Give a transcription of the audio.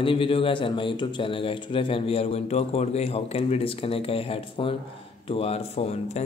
New video guys and my YouTube channel guys. Today friend we are going to talk about guys how can we disconnect a headphone to our phone.